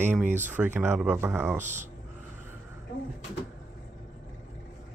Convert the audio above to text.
Amy's freaking out about the house.